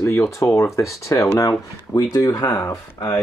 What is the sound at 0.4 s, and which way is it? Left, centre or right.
Speech, left.